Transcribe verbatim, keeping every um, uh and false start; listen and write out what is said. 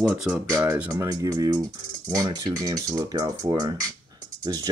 What's up, guys? I'm gonna give you one or two games to look out for. This